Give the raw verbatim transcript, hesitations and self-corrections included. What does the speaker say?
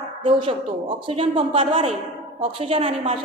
देऊ शकतो. Oxygen पंपाद्वारे oxygen आणि माशा.